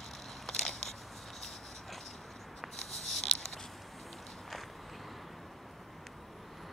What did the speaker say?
(no speech)